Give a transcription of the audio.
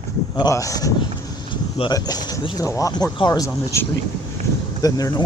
But there's a lot more cars on this street than there